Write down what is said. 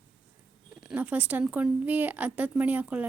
ನಾವು ಫಸ್ಟ್ ಅಂದ್ಕೊಂಡ್ವಿ ಹತ್ತತ್ತು ಮಣಿ ಹಾಕೊಳ್ಳೋಣ.